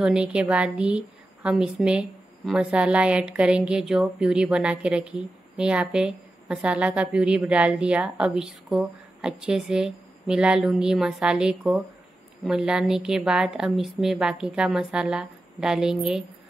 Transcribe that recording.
होने के बाद ही हम इसमें मसाला ऐड करेंगे जो प्यूरी बना के रखी। मैं यहाँ पे मसाला का प्यूरी डाल दिया। अब इसको अच्छे से मिला लूँगी। मसाले को मिलाने के बाद हम इसमें बाकी का मसाला डालेंगे।